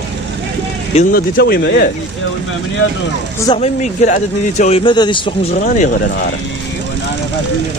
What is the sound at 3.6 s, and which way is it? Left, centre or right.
Speech, left.